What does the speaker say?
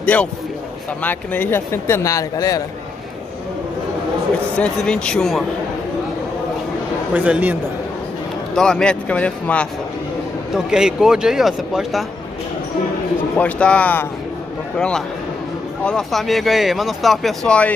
Delphi. Essa máquina aí já é centenária, galera. 821, ó. Coisa linda. Pistola métrica, Maria Fumaça. Então QR Code aí, ó, você pode estar procurando lá. Ó o nosso amigo aí, manda um salve pessoal aí.